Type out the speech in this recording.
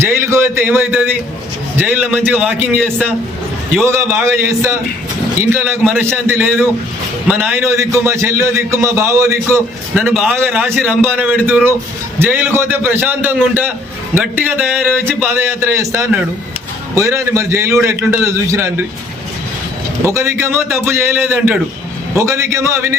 జైలుకు పోతే ఏమవుతుంది? జైల్లో మంచిగా వాకింగ్ చేస్తా, యోగా బాగా చేస్తా, ఇంట్లో నాకు మనశ్శాంతి లేదు, మా నాయనో దిక్కు, మా చెల్లో దిక్కు, మా బావో దిక్కు, నన్ను బాగా రాసి రంపాన పెడుతురు, జైలుకు పోతే ప్రశాంతంగా ఉంటా, గట్టిగా తయారై వచ్చి పాదయాత్ర చేస్తా అన్నాడు. పోయిరాని మరి జైలు కూడా ఎట్లుంటుందో చూసిరాండ్రి. ఒక దిక్కేమో తప్పు చేయలేదంటాడు, ఒక దిక్కేమో అవినీతి.